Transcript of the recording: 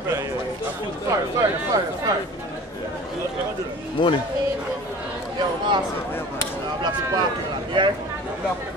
Sorry, sorry, sorry, sorry. Money. Yo, boss. Block the parking lot, yeah?